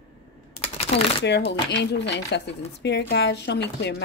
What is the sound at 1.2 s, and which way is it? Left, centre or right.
Speech, left.